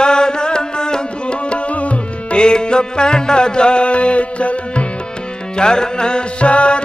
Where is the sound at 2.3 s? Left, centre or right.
Left.